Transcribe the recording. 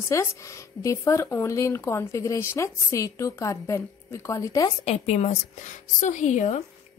Differ only in configuration at C2 carbon. We call it as epimers. So here